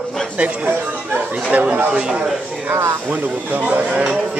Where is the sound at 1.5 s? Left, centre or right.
Right.